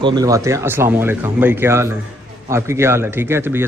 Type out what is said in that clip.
को मिलवाते हैं। अस्सलाम वालेकुम भाई, क्या हाल है आपकी? क्या हाल है? ठीक है, तबीयत?